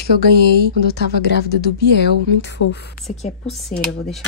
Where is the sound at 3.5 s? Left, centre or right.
Centre.